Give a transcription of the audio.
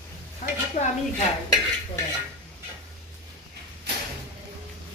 খাই থাকলে আমিই খাই।